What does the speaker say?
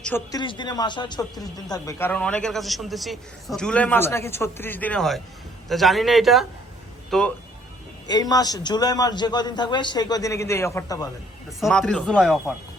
36 দিনে মাস হয়, 36 দিন থাকবে। কারণ অনেকের কাছে শুনতেছি জুলাই মাস নাকি 36 দিনে হয়, তা জানি না এটা। তো এই মাস জুলাই মাস যে কয়দিন থাকবে সেই কয়দিনে কিন্তু এই অফারটা পাবেন। 36 জুলাই অফার।